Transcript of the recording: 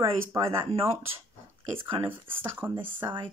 Rose by that knot. It's kind of stuck on this side.